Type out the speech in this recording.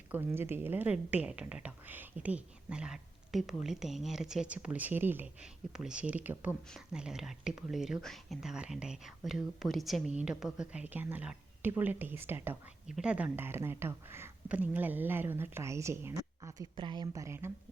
കൊഞ്ച് തീയൽ റെഡി ആയിട്ടുണ്ട് കേട്ടോ. ഇതേ നല്ല അടിപൊളി തേങ്ങ അരച്ച് വെച്ച പുളിശ്ശേരിയില്ലേ, ഈ പുളിശ്ശേരിക്കൊപ്പം നല്ല ഒരു അടിപൊളി ഒരു എന്താ പറയണ്ടേ, ഒരു പൊരിച്ച മീനിന്റെ ഒപ്പമൊക്കെ കഴിക്കാൻ നല്ല അടിപൊളി ടേസ്റ്റാട്ടോ. ഇവിടെ അതുണ്ടായിരുന്നു കേട്ടോ. അപ്പോൾ നിങ്ങളെല്ലാവരും ഒന്ന് ട്രൈ ചെയ്യണം, അഭിപ്രായം പറയണം.